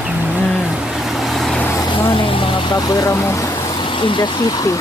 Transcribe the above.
Mga na yung mga baboy ramo in the city.